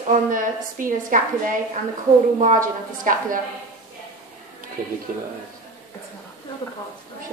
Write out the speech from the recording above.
On the spina scapulae and the caudal margin of the scapula. Clavicularis. Other parts.